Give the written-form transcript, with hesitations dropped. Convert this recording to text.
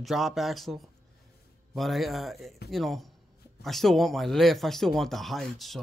Drop axle, but I still want my lift. I still want the height. So.